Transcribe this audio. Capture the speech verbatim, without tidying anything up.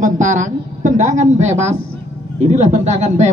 Sementara tendangan bebas. Inilah tendangan bebas.